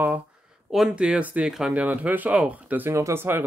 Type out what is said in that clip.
Und DSD kann der natürlich auch. Deswegen auch das High.